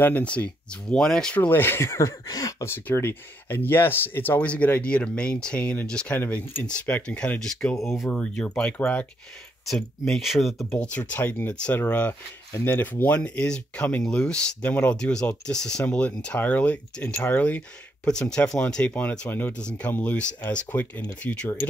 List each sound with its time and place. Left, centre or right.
0.0 s speech: centre
1.4 s speech: left
2.2 s speech: left
2.6 s speech: left; by 6.1 s centre
6.1 s speech: left
6.6 s speech: centre
9.7 s speech: centre
10.8 s speech: centre
11.8 s speech: left